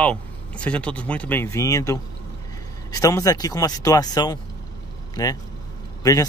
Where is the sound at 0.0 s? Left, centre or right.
Centre.